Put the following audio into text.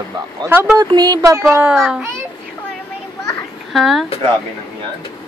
How about me, Papa? Huh? Grabe nang yan.